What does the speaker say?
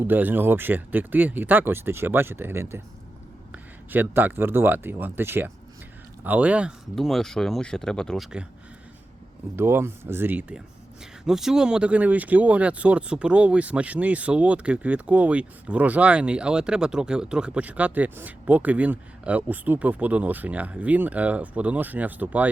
Буде з нього взагалі текти. І так ось тече, бачите, гляньте. Ще так твердуватий, вон тече. Але думаю, що йому ще треба трошки дозріти. Ну, в цілому такий невеличкий огляд. Сорт суперовий, смачний, солодкий, квітковий, врожайний, але треба трохи, трохи почекати, поки він уступив в плодоношення. Він в плодоношення вступає.